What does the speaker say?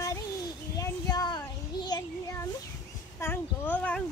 வாங்கோ வாங்கோ.